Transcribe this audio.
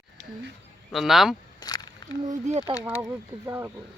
আপনার নাম? ওই দিয়ে তার ভাব যাওয়ার।